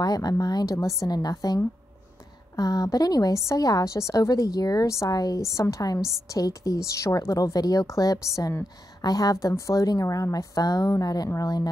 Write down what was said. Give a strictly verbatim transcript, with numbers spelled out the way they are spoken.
Quiet my mind and listen to nothing. Uh, but anyway, so yeah, it's just over the years, I sometimes take these short little video clips and I have them floating around my phone. I didn't really know.